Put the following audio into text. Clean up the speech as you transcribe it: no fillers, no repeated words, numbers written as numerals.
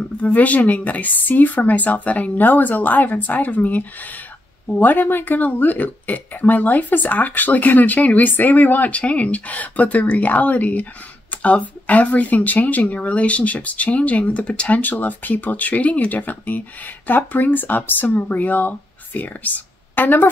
visioning, that I see for myself, that I know is alive inside of me, what am I going to lose? My life is actually going to change. We say we want change, but the reality of everything changing, your relationships changing, the potential of people treating you differently, that brings up some real fears. And number